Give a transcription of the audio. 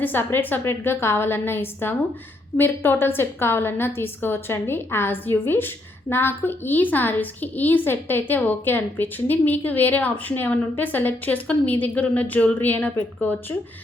Separate సపరేట్గా కావాలన్నా ఇస్తాము. మీరు టోటల్ సెట్ కావాలన్నా తీసుకోవచ్చండి, as you wish. నాకు ఈ శారీస్కి ఈ సెట్ అయితే ఓకే అనిపించింది. మీకు వేరే ఆప్షన్ ఏమైనా ఉంటే సెలెక్ట్ చేసుకొని మీ దగ్గర ఉన్న జ్యువెలరీ అయినా పెట్టుకోవచ్చు.